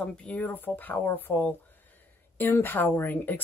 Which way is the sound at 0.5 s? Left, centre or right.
Left.